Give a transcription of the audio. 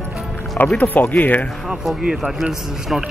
अभी तो फॉगी है। हाँ, फॉगी है, ताजमहल is not.